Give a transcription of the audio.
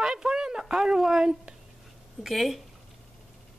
I put in the other one. Okay.